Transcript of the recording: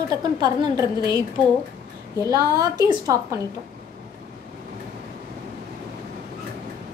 டக்குன்னு பறந்துட்டு இருந்தது. இப்போது எல்லாத்தையும் ஸ்டாப் பண்ணிட்டோம்.